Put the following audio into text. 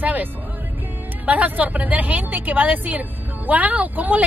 ¿Sabes? Vas a sorprender gente que va a decir, wow, ¿cómo le